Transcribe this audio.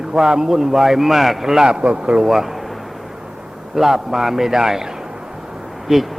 ความวุ่นวายมากลาภก็กลัว ลาภมาไม่ได้ จิต